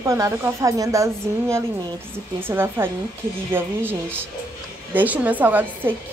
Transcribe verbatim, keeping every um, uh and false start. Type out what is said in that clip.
Empanado com a farinha da Zini Alimentos. E pensa na farinha incrível, viu, gente? Deixa o meu salgado sequinho.